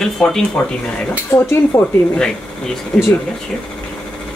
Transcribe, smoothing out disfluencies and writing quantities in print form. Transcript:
1440 में आएगा। 1440 में। राइट, ये जी।